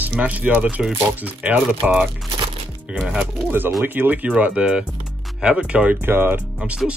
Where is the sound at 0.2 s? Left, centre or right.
Right.